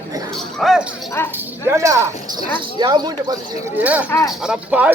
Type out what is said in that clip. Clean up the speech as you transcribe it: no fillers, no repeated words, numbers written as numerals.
ஏண்டா என் மூஞ்ச பார்த்து சிரிக்கிறியே? அட.